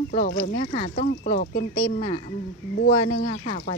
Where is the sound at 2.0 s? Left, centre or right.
Left.